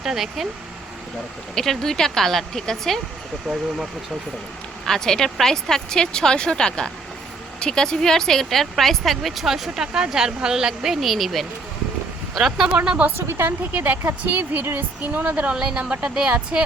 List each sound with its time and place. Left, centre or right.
0.0 s speech: centre
1.5 s speech: centre
4.9 s speech: centre
12.8 s speech: right
13.1 s speech: right
13.7 s speech: right
14.0 s speech: right
15.3 s speech: right